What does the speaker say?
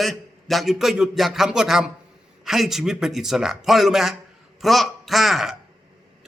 อยากหยุดก็หยุดอยากทำก็ทำให้ชีวิตเป็นอิสระ เพราะอะไรรู้ไหมฮะเพราะถ้า